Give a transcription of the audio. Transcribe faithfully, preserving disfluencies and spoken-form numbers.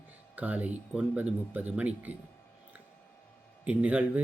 காலை ஒன்பது முப்பது மணிக்கு. இந்நிகழ்வு.